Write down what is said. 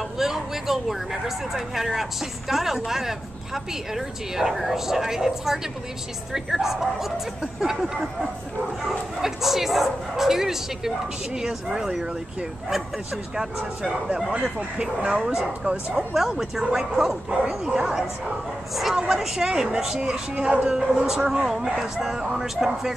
Little wiggle worm ever since I've had her out. She's got a lot of puppy energy in her. It's hard to believe she's 3 years old. But she's as cute as she can be. She is really, really cute. And she's got such that wonderful pink nose. It goes so well with her white coat. It really does. Oh, what a shame that she had to lose her home because the owners couldn't figure